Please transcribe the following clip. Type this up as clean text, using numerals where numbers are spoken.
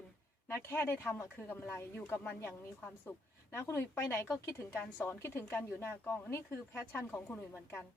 นะแค่ได้ทำอะคือกำไรอยู่กับมันอย่างมีความสุขนะคุณหนุ่ยไปไหนก็คิดถึงการสอนคิดถึงการอยู่หน้ากล้องนี่คือ passion ของคุณหนุ่ยเหมือนกัน